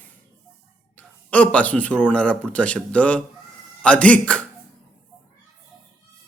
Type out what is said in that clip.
अ पासून सुरू होणारा पुढचा शब्द अधिक.